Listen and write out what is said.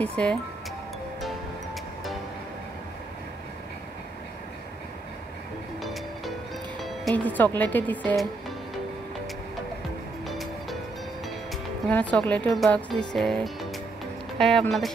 দিছে। এই যে চকলেটে দিছে, এখানে চকলেটের বক্স দিছে। হ্যাঁ, আপনাদের।